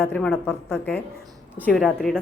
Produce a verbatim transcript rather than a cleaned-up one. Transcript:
രാത്രി മണപ്പുറത്തൊക്കെ ശിവരാത്രിയുടെ.